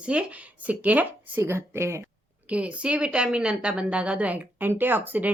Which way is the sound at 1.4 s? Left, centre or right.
Right.